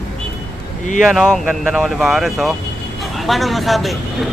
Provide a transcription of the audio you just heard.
Iyan oh, ang ganda ng Olivares oh. Paano masabi?